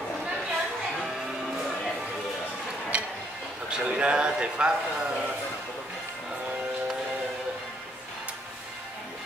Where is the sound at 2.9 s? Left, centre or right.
Centre.